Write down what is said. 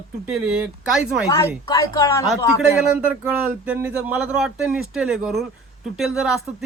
तुटेल आहे, काहीच माहिती नाही. काय कळालं तो आता तिकडे आपल्याला? गेल्यानंतर कळल. त्यांनी जर, मला तर वाटतंय निष्ठेल हे करून तुटेल जर असतं.